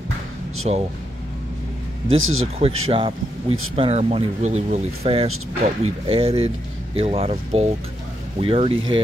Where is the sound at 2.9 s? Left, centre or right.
Right.